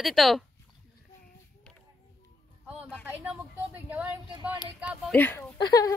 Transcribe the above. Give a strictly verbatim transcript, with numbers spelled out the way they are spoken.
Dito. Oh, makainom og tubig na wala kay ba na ikabaw dito.